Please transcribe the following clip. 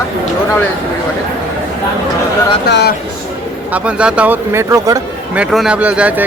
लोणावळ्याची video आहे. तर आता आपण जात आहोत मेट्रोकडं. मेट्रोने आपल्याला जायचं आहे.